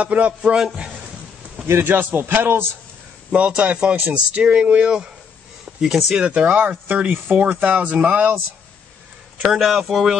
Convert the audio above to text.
Up and up front, you get adjustable pedals, multi-function steering wheel. You can see that there are 34,000 miles. Turn dial four-wheel.